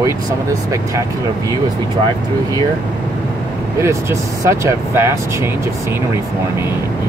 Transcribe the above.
Some of this spectacular view as we drive through here. It is just such a vast change of scenery for me.